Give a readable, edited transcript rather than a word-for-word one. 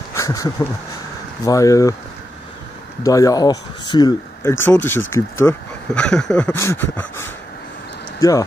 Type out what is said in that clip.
Weil da ja auch viel Exotisches gibt. Ne? Ja.